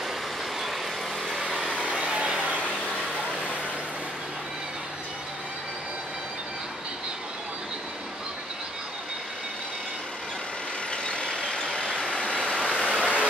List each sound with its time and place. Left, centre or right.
1.9 s vehicle: right
10.9 s vehicle: centre
13.0 s vehicle: right